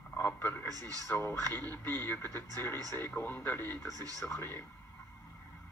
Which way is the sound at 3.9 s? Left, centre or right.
Right.